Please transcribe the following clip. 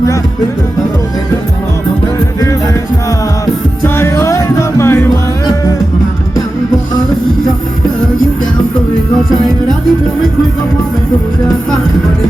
ใจเอ้ยทำไมไหว ยังพอรู้จักเธอยิ้มแก้มตุยเข้าใจแล้วที่เธอไม่คุยก็เพราะไม่รู้จะฟังวันนี้